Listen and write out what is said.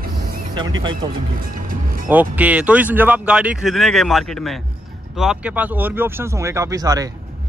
75,000 की। ओके, तो इस जब आप गाड़ी खरीदने गए मार्केट में तो आपके पास और भी ऑप्शंस होंगे काफ़ी सारे।